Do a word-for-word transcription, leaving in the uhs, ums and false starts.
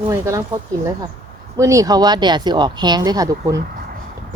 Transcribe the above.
หน่วยกำลังพอกินเลยค่ะมื้อนี้เขาว่าแดดสิออกแห้งด้วยค่ะทุกคน